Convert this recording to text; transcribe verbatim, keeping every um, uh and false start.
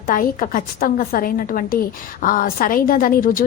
ఖచ్చితంగా సరైనటువంటి ఆ, సరైనదని రుజువు.